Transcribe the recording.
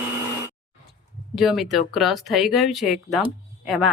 જો મિત્રો, ક્રશ થઈ ગયું છે એકદમ. એમાં.